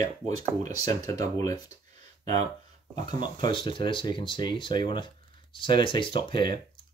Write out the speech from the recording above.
What is called a centre double lift. Now, I'll come up closer to this so you can see. So you want to say they say stop here.